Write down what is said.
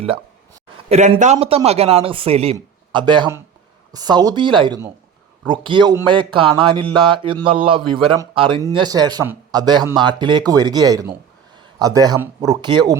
രണ്ടാമത്തെ മകനാണ് സലീം. അദ്ദേഹം സൗദിയിലായിരുന്നു. റുക്കിയ ഉമ്മയെ കാണാനില്ല എന്നുള്ള വിവരം അറിഞ്ഞ ശേഷം അദ്ദേഹം നാട്ടിലേക്ക് വരികയായിരുന്നു. അദ്ദേഹം റുക്കിയ ഉമ്മ.